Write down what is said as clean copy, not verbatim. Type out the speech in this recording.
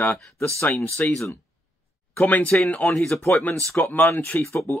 The same season. Commenting on his appointment, Scott Munn, Chief Football